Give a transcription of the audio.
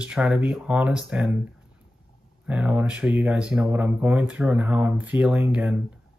Just trying to be honest, and I want to show you guys, you know, what I'm going through and how I'm feeling. And